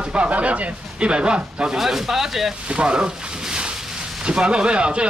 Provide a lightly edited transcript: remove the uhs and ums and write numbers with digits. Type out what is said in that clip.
100块尔，100块，头前 100块钱， 100落，100块买啊，最后。